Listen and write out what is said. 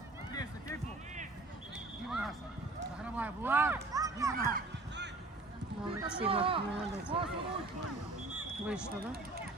Андрій, запіку. Ліва нога, Саша. Загравай, Влад. Ліва нога. Молодці, Марк, молодець. Вийшло, так? Да?